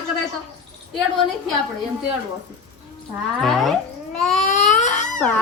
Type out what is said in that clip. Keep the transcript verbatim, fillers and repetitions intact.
કરે તો તેડવો નથી આપણે, એમ તેડવો છે. ભાઈ.